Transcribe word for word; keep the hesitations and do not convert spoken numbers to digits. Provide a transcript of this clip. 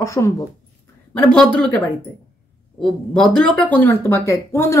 অসম্ভব। মানে ভদ্রলোকের বাড়িতে, ও ভদ্রলোকটা কোনদিন তোমাকে কোনোদিন।